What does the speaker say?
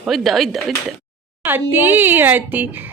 ওই দা, ওই দা, ওই দা। হাতি হাতি।